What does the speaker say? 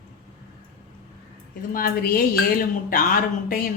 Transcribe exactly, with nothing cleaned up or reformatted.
இது மாதிரியே ஏழு முட்டை, ஆறு முட்டையும்.